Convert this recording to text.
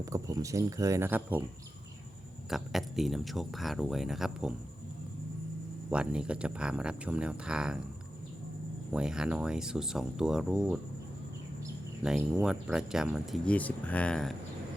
กับผมเช่นเคยนะครับผม กับแอดตีนำโชคพารวยนะครับผม วันนี้ก็จะพามารับชมแนวทาง หวยฮานอยสูตร 2 ตัวรูด ในงวดประจำวันที่ 25